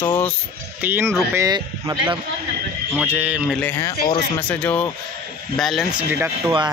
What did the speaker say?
103 रुपये मतलब मुझे मिले हैं और उसमें से जो बैलेंस डिडक्ट हुआ।